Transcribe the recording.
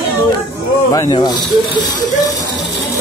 Vai, né, vai.